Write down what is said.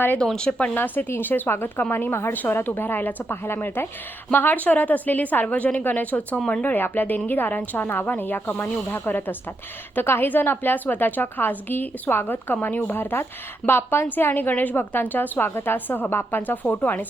250 ते 300 स्वागत कमानी महाड शहरात उभ्या राहिल्याचं पाहायला मिळत आहे. महाड शहरात असलेली सार्वजनिक गणेशोत्सव मंडळे आपल्या देणगीदारांच्या नावाने या कमानी उभ्या करत असतात, तर काही जण आपल्या स्वतःच्या खासगी स्वागत कमानी उभारतात. बाप्पांचे आणि गणेश भक्तांच्या स्वागतासह बाप्पांचा फोटो आणि